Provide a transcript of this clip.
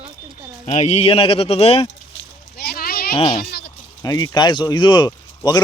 ಹಾಂ, ಈಗ ಏನಾಗತ್ತದ? ಹಾಂ, ಈ ಕಾಯಿ ಇದು ಒಗರು.